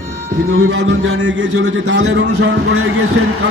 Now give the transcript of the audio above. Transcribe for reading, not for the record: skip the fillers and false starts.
কিন্তু অভিবাদন জানিয়ে এগিয়ে চলেছে, তাদের অনুসরণ করে এগিয়েছেন।